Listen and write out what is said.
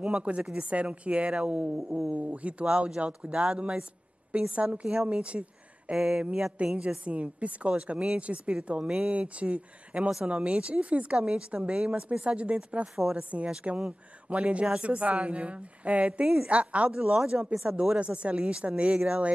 Alguma coisa que disseram que era o ritual de autocuidado, mas pensar no que realmente me atende, assim, psicologicamente, espiritualmente, emocionalmente e fisicamente também, mas pensar de dentro para fora, assim, acho que é uma linha de raciocínio. Né? A Audre Lorde é uma pensadora socialista, negra, ela